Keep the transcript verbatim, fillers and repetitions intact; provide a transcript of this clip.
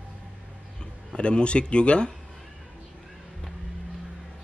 Ada musik juga.